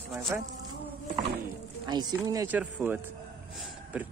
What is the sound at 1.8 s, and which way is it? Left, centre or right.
Speech, centre.